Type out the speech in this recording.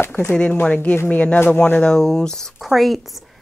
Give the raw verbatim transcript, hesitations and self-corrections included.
Because they didn't want to give me another one of those crates.